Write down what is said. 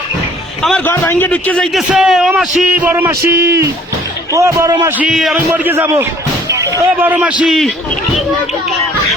আমার ঘর ভাঙ্গে ঢুকে যাইতেছে। ও মাসি, বড় মাসি, ও বড় মাসি, আমি মরকে যাব। ও বড় মাসি।